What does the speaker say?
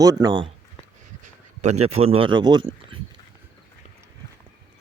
วุฒิเนาะ ปัญจพลวรวุฒิ